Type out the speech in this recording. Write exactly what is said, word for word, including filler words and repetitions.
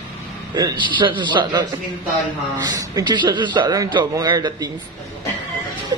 Siya, siya, siya, Judgmental, ha? Nagsisya, siya, lang chomong air the things.